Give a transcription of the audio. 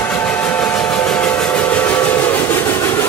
(no speech)